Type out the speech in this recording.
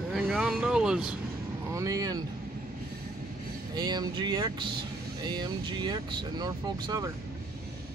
And gondolas on the end. AMGX, AMGX, and Norfolk Southern.